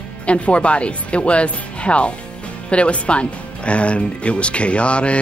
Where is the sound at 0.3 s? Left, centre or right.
Left.